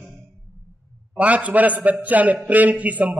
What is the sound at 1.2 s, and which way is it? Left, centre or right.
A man's voice, centre.